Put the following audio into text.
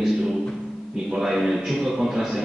Ministru Nicolae Ionel Ciucă, contrasemnat.